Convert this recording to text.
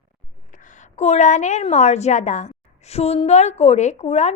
কোরআনের মর্যাদা। সুন্দর করে কোরআন।